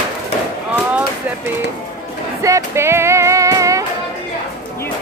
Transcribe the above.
Oh, Zippy. Zippy! You.